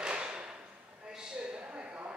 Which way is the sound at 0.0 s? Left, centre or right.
Right.